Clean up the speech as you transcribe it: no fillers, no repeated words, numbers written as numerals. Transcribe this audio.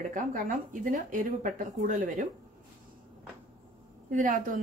എടുക്കാം, കാരണം ഇതിന് എരിവ് പെട്ടെന്ന് കൂടുതൽ വരും. ഇതിനകത്തൊന്ന്.